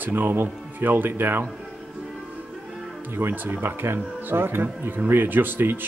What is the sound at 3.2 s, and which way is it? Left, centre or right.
Speech, right.